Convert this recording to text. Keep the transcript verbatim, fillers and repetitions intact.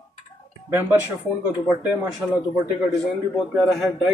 बेम्बर chiffon का दुपट्टा है माशाल्लाह, दुपट्टे का डिज़ाइन भी बहुत प्यारा है। ढाई।